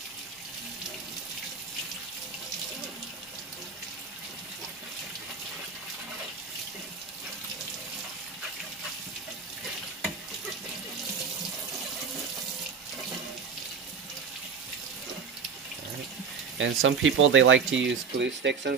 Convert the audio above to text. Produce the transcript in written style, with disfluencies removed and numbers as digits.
And some people, they like to use glue sticks and